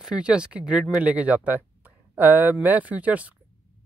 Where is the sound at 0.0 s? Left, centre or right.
Centre.